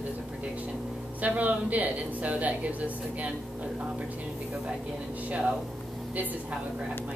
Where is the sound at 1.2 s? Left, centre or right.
Right.